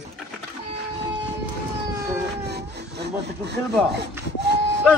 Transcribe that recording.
ضربتك الكلبة.